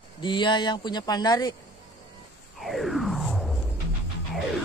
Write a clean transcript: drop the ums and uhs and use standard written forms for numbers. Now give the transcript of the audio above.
Dia yang punya Pandari.